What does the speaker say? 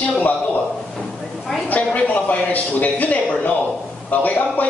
Sino gumagawa? Siyempre, mga fine arts student, you never know. Okay, ang point.